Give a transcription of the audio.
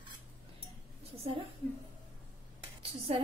చూసారా?